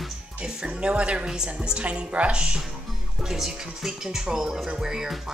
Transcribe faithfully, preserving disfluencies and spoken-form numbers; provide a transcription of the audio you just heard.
If for no other reason, this tiny brush gives you complete control over where you're applying.